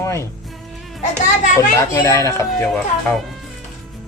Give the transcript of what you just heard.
อย คนมากไม่ได้นะครับ เดี๋ยวว่าเข้า